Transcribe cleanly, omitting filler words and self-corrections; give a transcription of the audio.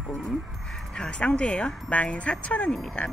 다 쌍두예요. 14,000원입니다.